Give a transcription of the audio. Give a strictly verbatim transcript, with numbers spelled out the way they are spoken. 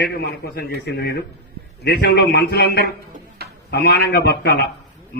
మన కోసం చేసింది లేదు. దేశంలో మనుషులందరూ సమానంగా బతకాల.